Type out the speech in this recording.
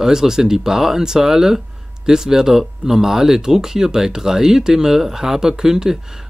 Äußere sind die Baranzahlen. Das wäre der normale Druck hier bei 3, den man haben könnte.